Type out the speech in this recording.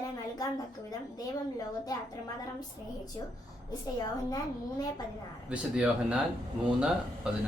നൽകാൻ തക്കവിധം ദൈവം ലോകത്തെ അത്രമാത്രം സ്നേഹിച്ചു. വിശുദ്ധ യോഹന്നാൻ 3:16. വിശുദ്ധ യോഹന്നാൻ 3:16.